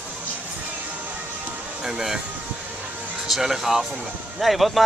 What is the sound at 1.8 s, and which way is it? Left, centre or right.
Speech, centre.